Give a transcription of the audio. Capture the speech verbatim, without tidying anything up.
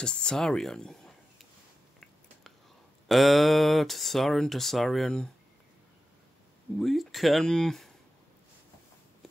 Tesarion. Uh, Tesarion, Tesarion. We can.